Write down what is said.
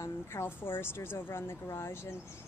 Carl Forrester's over on the garage, and